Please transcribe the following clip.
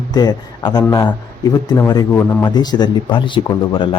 ಅದನ್ನು ಇವತ್ತಿನವರೆಗೂ ನಮ್ಮ ದೇಶದಲ್ಲಿ ಪಾಲಿಸಿಕೊಂಡು ಬರಲಾಗಿದೆ.